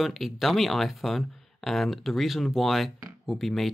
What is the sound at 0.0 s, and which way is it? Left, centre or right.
Speech, centre.